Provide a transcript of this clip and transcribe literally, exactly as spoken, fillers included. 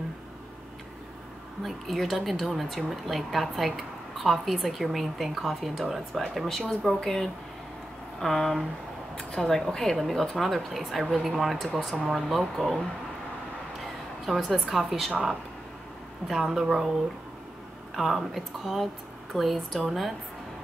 Like, your Dunkin' Donuts, you're like, that's like, coffee's like your main thing, coffee and donuts, but their machine was broken. Um, so I was like, okay, let me go to another place. I really wanted to go somewhere local. So I went to this coffee shop down the road. Um, it's called Glazed Donuts.